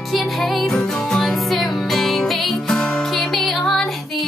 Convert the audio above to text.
Can hate the ones who made me. Keep me on the